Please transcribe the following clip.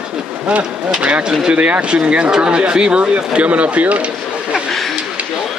Reaction to the action again, Tournament Fever coming up here.